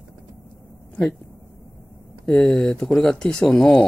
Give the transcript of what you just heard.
はい。これがティソの